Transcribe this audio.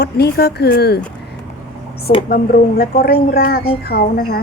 นี่ก็คือ สูตรบำรุงและก็เร่งรากให้เขานะคะ